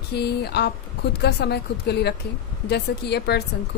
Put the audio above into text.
कि आप खुद का समय खुद के लिए रखें, जैसे कि ये पर्सन।